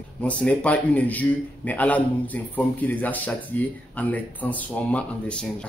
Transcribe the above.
Donc ce n'est pas une injure, mais Allah nous informe qu'il les a châtiés en les transformant en des singes.